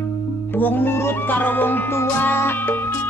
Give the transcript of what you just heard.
Wong nurut karo wong tua.